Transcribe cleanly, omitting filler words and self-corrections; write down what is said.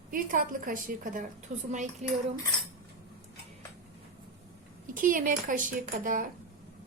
Bir tatlı kaşığı kadar tuzumu ekliyorum. 2 yemek kaşığı kadar.